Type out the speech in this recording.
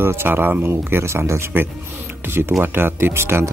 Cara mengukir sandal jepit. Di situ ada tips dan